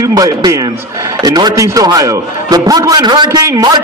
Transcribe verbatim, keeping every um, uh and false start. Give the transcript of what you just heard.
Bands in Northeast Ohio, the Brooklyn Hurricane Marching.